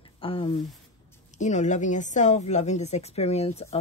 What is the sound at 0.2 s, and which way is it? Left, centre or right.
A woman's voice, centre.